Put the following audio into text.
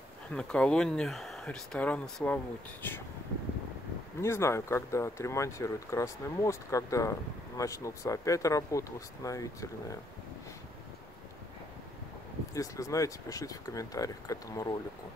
На колонне ресторана «Славутич». Не знаю, когда отремонтируют Красный мост, когда начнутся опять работы восстановительные. Если знаете, пишите в комментариях к этому ролику.